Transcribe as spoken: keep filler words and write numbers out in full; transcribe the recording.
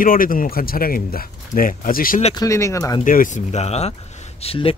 일월에 등록한 차량입니다. 네, 아직 실내 클리닝은 안 되어 있습니다. 실내